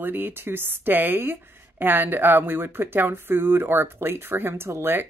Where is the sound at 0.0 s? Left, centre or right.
Right.